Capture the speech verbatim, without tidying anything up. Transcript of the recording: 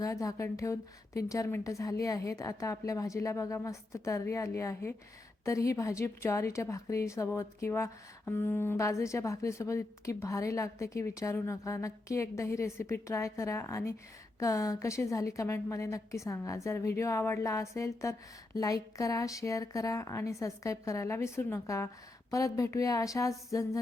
झाकण ठेवून तीन चार मिनटं झाली आहेत. आता आपल्या भाजीला बघा मस्त तर्री आली आहे. तर ही भाजी ज्वारीच्या भाकरीसोबत किंवा बाजरीच्या भाकरीसोबत इतकी भारी लागते की विचारू नका. नक्की एकदा ही रेसिपी ट्राय करा आणि क कशी झाली कमेंटमध्ये नक्की सांगा. जर व्हिडिओ आवडला असेल तर लाईक करा, शेअर करा आणि सबस्क्राईब करायला विसरू नका. परत भेटूया अशाच झणझणीत.